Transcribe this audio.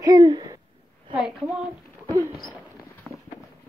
Right, come on.